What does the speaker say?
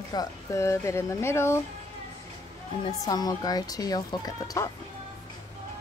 Got the bit in the middle, and this one will go to your hook at the top.